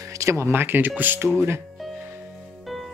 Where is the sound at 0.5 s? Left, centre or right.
Right.